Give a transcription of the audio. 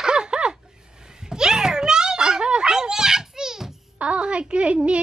You're made of crazy Exies! Oh my goodness.